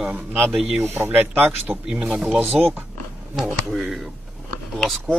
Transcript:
Надо ей управлять так, чтобы именно глазок, ну вот вы глазком.